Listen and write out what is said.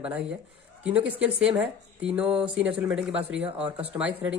बनाई है। तीनों की स्केल सेम है, तीनों सी नेचुरल मेडन की बांसुरी है और कस्टमाइज थ्रेडिंग।